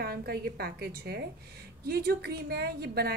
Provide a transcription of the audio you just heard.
का ये पैकेज है। ये जो क्रीम है ये बनाया।